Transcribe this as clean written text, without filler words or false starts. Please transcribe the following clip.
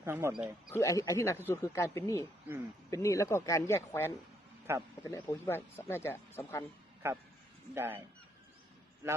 ทั้งหมดเลย คือไอ้ที่หนักที่สุดคือการเป็นหนี้ อืม เป็นหนี้แล้วก็การแยกแคว้น ครับ ตอนนี้ผมคิดว่าน่าจะสำคัญ ครับ ได้